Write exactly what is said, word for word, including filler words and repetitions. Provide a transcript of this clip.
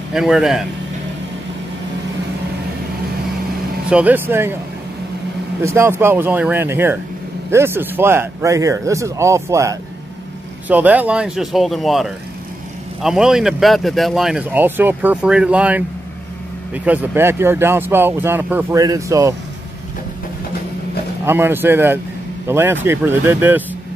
And where to end. So this thing, this downspout was only ran to here. This is flat right here. This is all flat. So that line's just holding water. I'm willing to bet that that line is also a perforated line because the backyard downspout was on a perforated. So I'm gonna say that the landscaper that did this